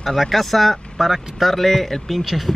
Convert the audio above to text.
A la casa para quitarle el pinche.